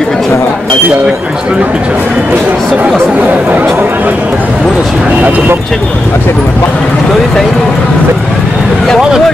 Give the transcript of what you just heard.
अच्छा, बहुत अच्छी। अच्छा, अक्षय कुमार स्टोरी सही नहीं।